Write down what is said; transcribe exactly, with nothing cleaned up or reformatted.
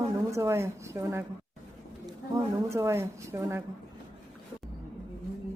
너무 좋아요. 시원하고. 어, 너무 좋아요. 시원하고.